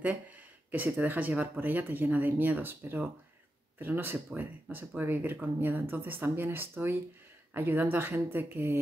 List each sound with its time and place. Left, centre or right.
0.7 s speech: right